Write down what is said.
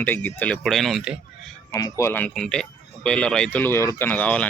గిత్తలు ఎప్పుడైనా ఉంటే అమ్ముకోవాలనుకుంటే, ఒకవేళ రైతులు ఎవరికైనా కావాలంటే.